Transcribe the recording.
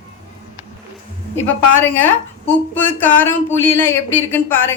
இப்போ பாருங்கள், உப்பு காரம் புளியெல்லாம் எப்படி இருக்குன்னு பாருங்கள்.